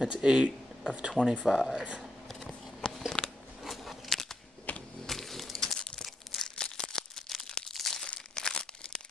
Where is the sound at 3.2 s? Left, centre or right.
Left.